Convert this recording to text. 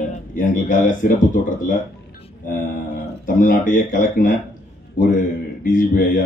எங்களுக்காக சிறப்பு தோற்றத்தில் தமிழ்நாட்டையே கலக்குன ஒரு டிஜிபி ஐயா.